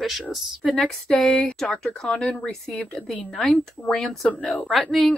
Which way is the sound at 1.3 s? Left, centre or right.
Centre.